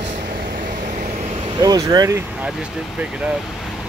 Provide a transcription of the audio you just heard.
It was ready. I just didn't pick it up.